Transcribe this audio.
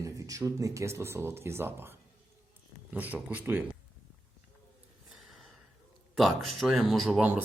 Відчутний кисло-солодкий запах. Ну що, куштуємо. Так, що я можу вам